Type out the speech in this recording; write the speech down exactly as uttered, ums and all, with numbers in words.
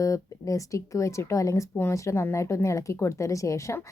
Stick വെച്ചിട്ടോ അല്ലെങ്കിൽ spoon വെച്ചിട്ടോ നന്നായിട്ടൊന്ന് ഇളക്കി കൊടുത്തതിന് ശേഷം.